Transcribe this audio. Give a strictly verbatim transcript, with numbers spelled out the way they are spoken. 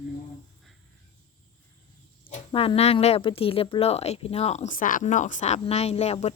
บ้านนางแล้วไปทีเรียบร้อยพี่น้องสามนอกสามในแล้วเบิด.